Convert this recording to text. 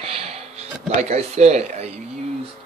Like I said, I used